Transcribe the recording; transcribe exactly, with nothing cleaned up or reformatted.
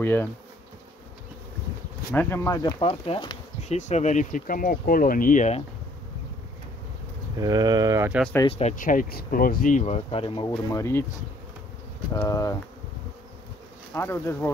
Mergem mai departe și să verificăm o colonie. Aceasta este acea explozivă care mă urmăriți. Are o dezvoltare.